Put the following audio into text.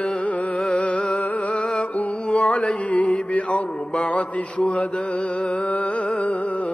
جاءوا عليه بأربعة شهداء.